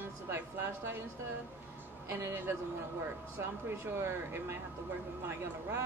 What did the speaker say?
To like flashlight and stuff, and then it doesn't want to work. So I'm pretty sure it might have to work when I get on the ride.